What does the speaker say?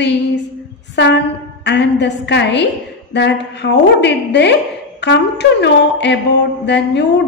Trees, sun and the sky, that how did they come to know about the new